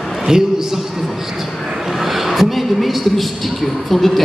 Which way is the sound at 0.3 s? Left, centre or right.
Centre.